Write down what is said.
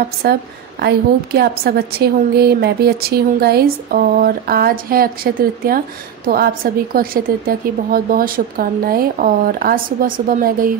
आप सब? I hope कि आप सब अच्छे होंगे। मैं भी अच्छी हूँ गाइज़। और आज है अक्षय तृतीया, तो आप सभी को अक्षय तृतीया की बहुत बहुत शुभकामनाएं। और आज सुबह सुबह मैं गई।